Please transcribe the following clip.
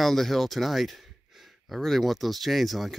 Down the hill tonight. I really want those chains on.